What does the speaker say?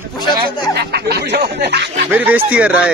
मेरी बेइज्जती कर रहा है।